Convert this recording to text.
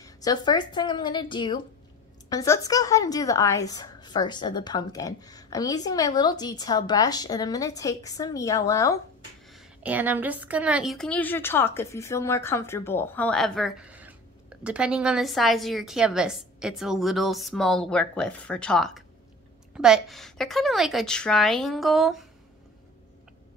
So first thing I'm gonna do is let's go ahead and do the eyes first of the pumpkin. I'm using my little detail brush and I'm gonna take some yellow and I'm just gonna, you can use your chalk if you feel more comfortable. However, depending on the size of your canvas, it's a little small to work with for chalk. But they're kind of like a triangle.